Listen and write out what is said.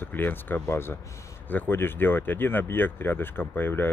Клиентская база. Заходишь делать один объект, рядышком появляется.